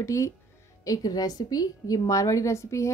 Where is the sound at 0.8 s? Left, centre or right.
Left.